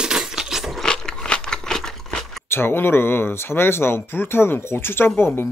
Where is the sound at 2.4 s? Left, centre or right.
Left.